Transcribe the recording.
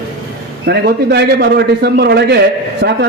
ನನಗೆ ಗೊತ್ತಿದ್ದ ಹಾಗೆ ಬರುವ ಡಿಸೆಂಬರ್ ಒಳಗೆ ಸಹಕಾರ.